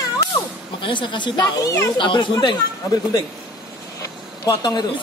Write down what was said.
Makanya saya kasih tahu. Iya, ambil gunting, ambil gunting. Potong itu.